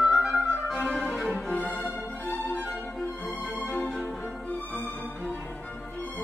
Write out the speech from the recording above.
(no speech)